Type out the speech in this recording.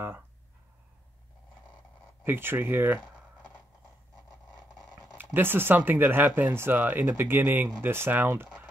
Picture here. This is something that happens in the beginning, this sound.